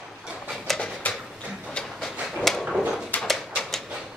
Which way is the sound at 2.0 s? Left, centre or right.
Centre.